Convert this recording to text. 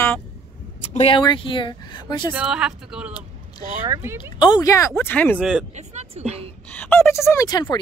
But yeah, we're here. We're just still have to go to the bar, maybe? Oh yeah, what time is it? It's not too late. Oh, but it's only 10:40.